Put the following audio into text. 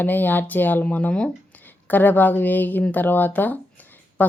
Add చేయాలి మనము. కరివేపాకు వేగిన తర్వాత.